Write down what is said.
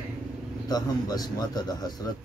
ته هم بس ماته د حسرت.